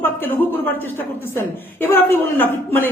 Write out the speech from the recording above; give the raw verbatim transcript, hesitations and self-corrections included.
লঘু করবার চেষ্টা করতেছেন। এবার আপনি বলেন, আপনি মানে।